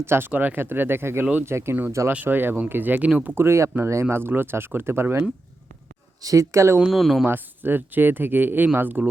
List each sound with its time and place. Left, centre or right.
0.0 s speech: right
0.3 s speech: right
1.2 s speech: right
1.5 s speech: right
3.3 s speech: right
4.1 s speech: right
6.2 s speech: right
6.8 s speech: centre
7.3 s speech: right